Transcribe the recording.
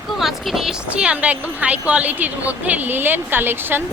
আজকে নিয়ে এসেছি আমরা একদম হাই কোয়ালিটির মধ্যে লিলেন কালেকশন।